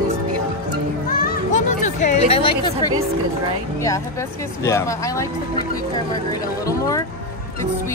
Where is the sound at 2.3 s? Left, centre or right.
Centre.